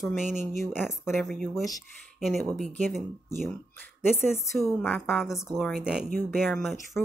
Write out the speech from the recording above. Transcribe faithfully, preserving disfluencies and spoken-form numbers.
Remain in you, ask whatever you wish, and it will be given you. This is to my Father's glory, that you bear much fruit.